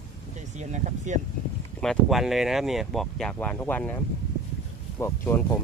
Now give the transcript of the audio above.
ไม่ใช่เซียนนะครับเซียน มาทุกวันเลยนะครับเนี่ยบอกอยากหวานทุกวันนะครับ บอกชวนผม